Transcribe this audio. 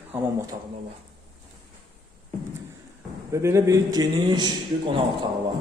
Hamam otağı da var. Və belə bir geniş bir qonaq otağı var.